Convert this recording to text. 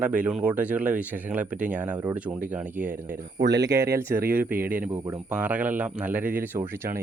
Balloon കോട്ടേജുകളുടെ വിശേഷങ്ങളെപ്പറ്റി ഞാൻ അവരോട് ചൂണ്ടിക്കാണിക്കുകയായിരുന്നു. ഉള്ളിൽ കയറിയാൽ ചെറിയൊരു പേടി അനുഭവപ്പെടും. പാറകളെല്ലാം നല്ല രീതിയിൽ ശോഷിച്ചാണ്.